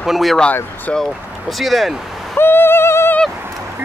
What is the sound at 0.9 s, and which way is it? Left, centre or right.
Speech, left.